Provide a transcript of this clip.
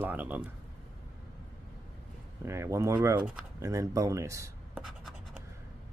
Lot of them. All right, one more row, and then bonus.